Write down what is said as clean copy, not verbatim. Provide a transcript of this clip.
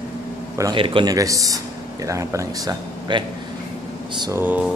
Walang aircon niya guys. Kailangan pa ng isa. Okay. So,